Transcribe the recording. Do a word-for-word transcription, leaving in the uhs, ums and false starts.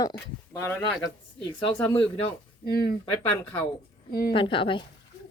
มาแล้วน้อยกับอีกสองสามมือพี่น้อง อืม ไปปั่นเข่า อืม ปั่นข้าวไป